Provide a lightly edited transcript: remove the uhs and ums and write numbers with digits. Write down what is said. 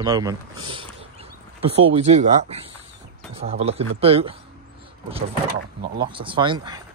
A moment. Before we do that, if I have a look in the boot, which I've not locked, that's fine.